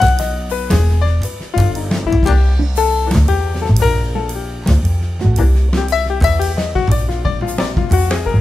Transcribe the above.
(no speech)